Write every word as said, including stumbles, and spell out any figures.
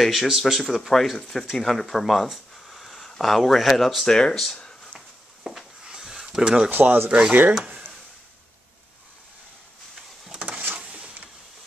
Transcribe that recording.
Spacious, especially for the price at fifteen hundred dollars per month. Uh, we're gonna head upstairs. We have another closet right here.